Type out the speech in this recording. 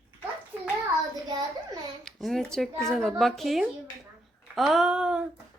Bak, tren aldı, gördün mü? Evet, çok güzel oldu. Bakayım. Aa.